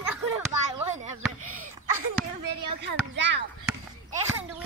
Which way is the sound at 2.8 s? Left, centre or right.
Right.